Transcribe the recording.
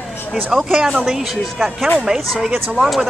He's okay on a leash. He's got kennel mates, so he gets along with